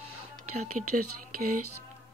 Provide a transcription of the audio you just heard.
Jacket just in case.